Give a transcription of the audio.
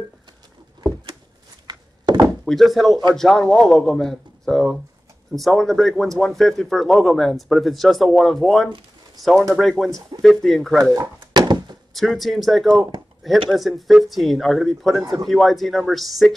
We just hit a John Wall Logoman. So, and someone in the break wins 150 for Logomans. But if it's just a one of one, someone in the break wins 50 in credit. Two teams that go hitless in 15 are going to be put into PYT number 6.